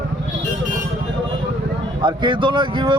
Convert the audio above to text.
আর কে দল কীভাবে?